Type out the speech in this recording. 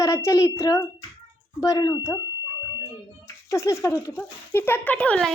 जरा चरित्र बरं नव्हतं, तसलंच का होत होतं. ते त्यात का ठेवलाय?